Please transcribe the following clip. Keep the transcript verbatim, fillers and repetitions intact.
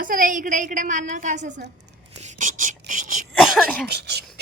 असं रे, इकडे इकडे मारणार का असं असं?